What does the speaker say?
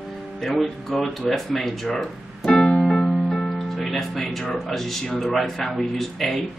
Then we go to F major. So in F major, as you see on the right hand, we use A.